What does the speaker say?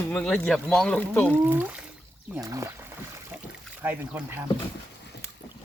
มึงละเหยียบมองลงตุ่ม อหย่างนี้ใครเป็นคนทำ?